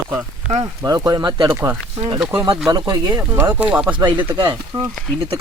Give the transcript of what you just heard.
ಬಳಕ್ ಹೋಗಿ ಮತ್ತೆ ಎಡಕ್, ಎಡಕ್ ಹೋಗಿ ಮತ್ತೆ ಬಲಕ್ ಹೋಗಿ, ಬಲಕ್ ಹೋಗಿ ವಾಪಸ್ ಬಾ ಇಲ್ಲಿ ತಕ. ಇಲ್ಲಿ ತಕ.